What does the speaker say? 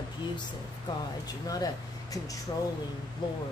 Abusive God. You're not a controlling Lord.